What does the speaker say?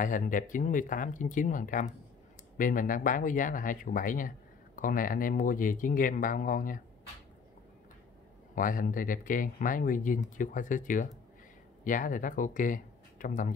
Hình đẹp 98 99%. Bên mình đang bán với giá là 2,7 triệu nha. Con này anh em mua về chiến game bao ngon nha. Ngoại hình thì đẹp keng, máy nguyên zin chưa qua sửa chữa. Giá thì rất ok, trong tầm.